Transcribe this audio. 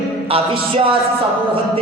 അവിശ്വാസ സമൂഹത്തിൽ.